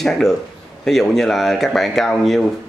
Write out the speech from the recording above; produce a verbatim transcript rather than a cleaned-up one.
Xác được. Ví dụ như là các bạn cao nhiêu.